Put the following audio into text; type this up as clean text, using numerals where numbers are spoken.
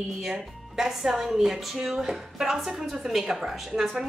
The best-selling Mia 2, but also comes with a makeup brush, and that's what I'm